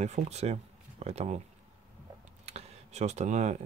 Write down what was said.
Функции, поэтому все остальное.